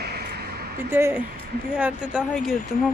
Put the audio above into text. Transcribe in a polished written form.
Bir de bir yerde daha girdim ama.